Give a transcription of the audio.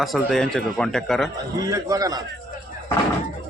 असेल तर यांच्याकडे कॉन्टॅक्ट करा. ही एक बघा ना.